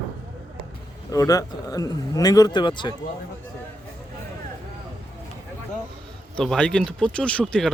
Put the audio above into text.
ওটা নিগড়তে পারছে। তো ভাই কিন্তু প্রচুর শক্তি।